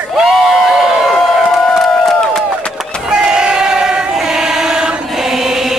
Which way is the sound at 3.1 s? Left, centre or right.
Centre.